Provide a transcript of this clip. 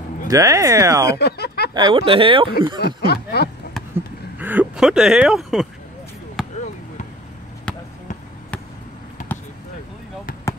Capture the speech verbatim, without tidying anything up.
Damn. Hey, what the hell? What the hell?